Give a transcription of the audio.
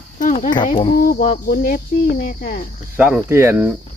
ช่องเท่าไหร่ ครับผม ปูบอกบุญ FC แน่ค่ะ ซ่องเทียน